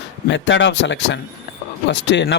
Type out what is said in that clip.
Method of selection first என்ன?